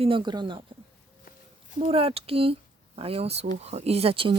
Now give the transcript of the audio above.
Winogronowym. Buraczki mają sucho i zacienione.